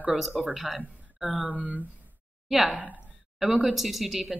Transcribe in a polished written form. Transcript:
grows over time. Yeah, I won't go too deep